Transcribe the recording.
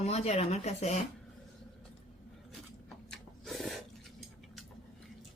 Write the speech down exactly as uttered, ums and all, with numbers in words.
মজার আমার কাছে।